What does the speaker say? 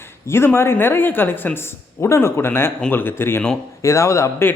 இது மாதிரி நிறைய கலெக்ஷன்ஸ் உடனுக்குடனே உங்களுக்கு தெரியணும். ஏதாவது அப்டேட்.